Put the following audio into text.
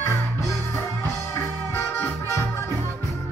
(no speech)